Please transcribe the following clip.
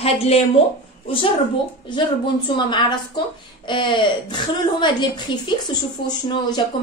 هاد les mots وجربوا، جربوا نتوما مع راسكم، دخلوا لهم هاد les préfixes وشوفوا شنو جاكم.